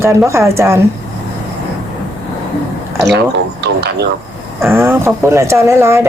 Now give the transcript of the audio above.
กันบ่ค่ะอาจารย์ ฮัลโหล ครับผม ตรงกันอยู่ครับ อ้าว ขอบคุณอาจารย์หลายๆ